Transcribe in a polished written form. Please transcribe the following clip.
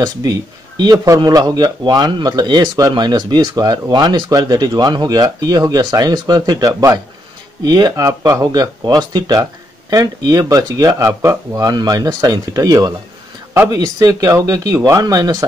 B, ये formula हो गया 1 मतलब a square minus b square, 1 square that is 1 हो गया, ये हो गया sine square theta by ये आपका हो गया cos theta and ये बच गया आपका 1 minus sine theta ये वाला। अब इससे क्या हो गया कि 1 माइनस।